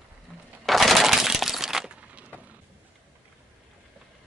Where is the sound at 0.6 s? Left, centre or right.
Centre.